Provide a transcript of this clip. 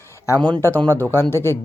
এমনটা তোমরা দোকান থেকে।